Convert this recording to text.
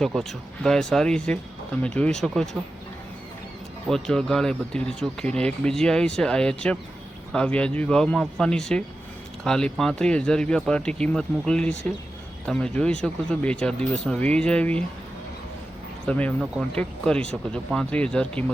શકો છો. ગાય સારી છે, તમે જોઈ શકો છો. ઓચળ ગાળે બધી રીતે ચોખ્ખીને એક બીજી આવી છે, આ એચએફ. આ વ્યાજબી ભાવમાં આપવાની છે. ખાલી 35,000 રૂપિયા પાર્ટી કિંમત મોકલેલી છે. તમે જોઈ શકો છો, 2-4 દિવસમાં વી જાય આવી. તમે એમનો કોન્ટેક કરી શકો છો. 35,000 કિંમત.